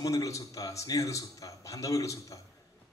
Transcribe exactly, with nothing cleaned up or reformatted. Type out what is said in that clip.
ಸಂಬಂಧಗಳ ಸುತ್ತ, ಸ್ನೇಹದ ಸುತ್ತ, ಬಾಂಧವ್ಯಗಳ ಸುತ್ತ.